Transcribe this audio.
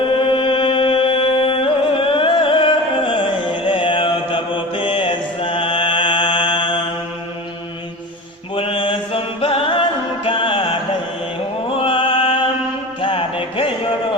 ย แล้วตะบุเพสาง บุญสมภารข้าได้ฮ่วม ข้าได้เคยอยู่ร่